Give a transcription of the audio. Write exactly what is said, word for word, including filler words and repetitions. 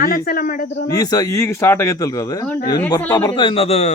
ನಾಲ್ಕು ಸಲ ಮಾಡಿದ್ರು. ಈ ಸ ಈಗ ಸ್ಟಾರ್ಟ್ ಆಗೈತಲ್ರಿ ಅದು. ಇನ್ನು ಬರ್ತಾ ಬರ್ತಾ ಇನ್ನು ಅದು.